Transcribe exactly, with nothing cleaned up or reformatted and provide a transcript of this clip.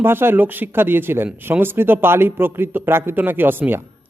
ভাষায় লোকশিক্ষা দিয়েছিলেন? সংস্কৃত, পালি, প্রকৃত প্রাকৃত নাকি অসমিয়া?